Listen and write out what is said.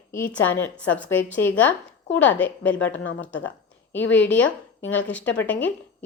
ഈ channel subscribe ചെയ്യുക. കൂടാതെ ബെൽ ബട്ടൺ അമർത്തുക. ഈ വീഡിയോ നിങ്ങൾക്ക് ഇഷ്ടപ്പെട്ടെങ്കിൽ